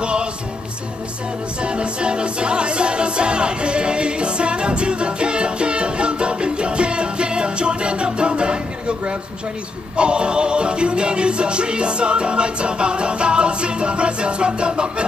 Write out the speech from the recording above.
Claus. Santa, Santa, Santa, Santa, Santa, Santa, Santa, Santa. Hey, Santa, do the can, help them if you can, join in the parade. I'm gonna go grab some Chinese food. All you need is a tree, some lights, about 1,000 presents, wrap them up.